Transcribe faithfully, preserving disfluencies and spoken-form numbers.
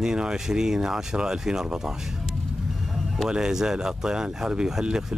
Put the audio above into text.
اثنين وعشرين عشرة ألفين وأربعة عشر، ولا يزال الطيران الحربي يحلق في.